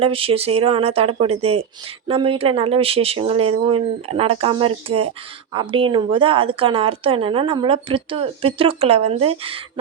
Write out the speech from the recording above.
விஷயம் செய்கிறோம், ஆனால் தடைப்படுது, நம்ம வீட்டில் நல்ல விசேஷங்கள் எதுவும் நடக்காமல் இருக்குது அப்படின்னும் போது அதுக்கான அர்த்தம் என்னென்னா, நம்மளை பித்ருக்களை வந்து.